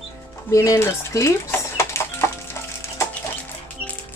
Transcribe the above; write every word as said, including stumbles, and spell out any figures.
Vienen los clips.